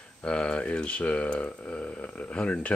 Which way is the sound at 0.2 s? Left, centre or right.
Left.